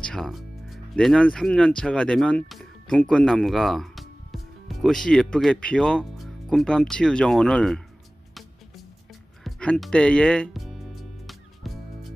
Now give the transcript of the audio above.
차, 내년 3년차가 되면 분꽃나무가 꽃이 예쁘게 피어 꿈팜 치유정원을 한때에.